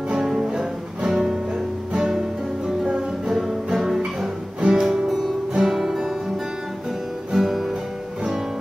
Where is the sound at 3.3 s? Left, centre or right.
Centre.